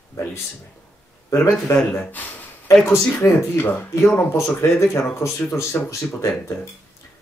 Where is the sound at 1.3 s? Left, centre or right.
Left.